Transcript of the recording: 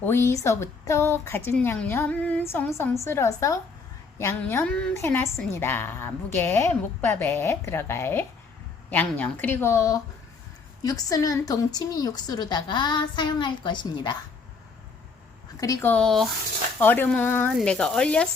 오이서부터 갖은 양념 송송 쓸어서 양념 해놨습니다. 무게 묵밥에 들어갈 양념. 그리고 육수는 동치미 육수로다가 사용할 것입니다. 그리고 얼음은 내가 얼렸.